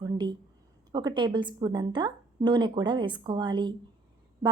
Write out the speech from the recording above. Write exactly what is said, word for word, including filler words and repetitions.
ఒక table spoon అంతా నూనె కూడా వేసుకోవాలి.